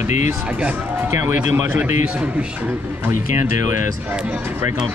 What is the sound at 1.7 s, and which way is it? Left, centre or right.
Speech, right.